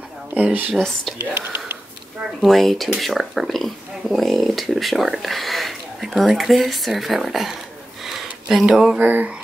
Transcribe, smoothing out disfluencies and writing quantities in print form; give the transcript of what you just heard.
It is just way too short for me. Way too short. If I go like this, or if I were to bend over.